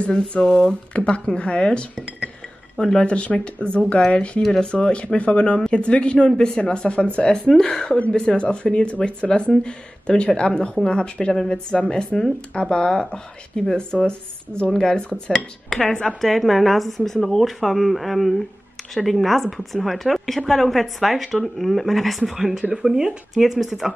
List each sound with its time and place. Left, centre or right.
0.3 s speech: centre
16.2 s a woman's voice: centre